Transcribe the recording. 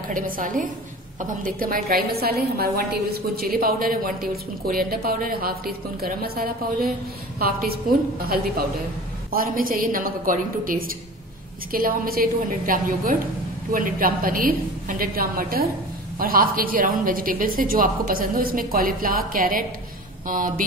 खड़े मसाले। अब हम देखते हैं हमारे ड्राई मसाले। हमारा 1 tablespoon chilli powder है, 1 tablespoon coriander powder है, half teaspoon garam masala powder है, हाफ टी स्पून हल्दी पाउडर और हमें चाहिए नमक according to test. इसके अलावा हमें चाहिए 200 ग्राम योगर्ट, 200 ग्राम पनीर, 100 ग्राम मटर और half kg around vegetables है जो आपको पसंद हो। इसमें कॉलीफ्लावर, कैरेट,